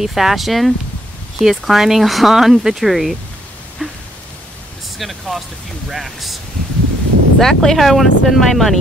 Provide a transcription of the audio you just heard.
Fashion, he is climbing on the tree. This is going to cost a few racks. Exactly how I want to spend my money.